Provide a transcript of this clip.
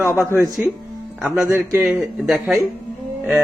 অবাক হয়েছি, আপনাদেরকে দেখাই।